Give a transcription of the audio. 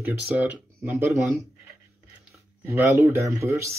Kits are number 1, Valvo dampers.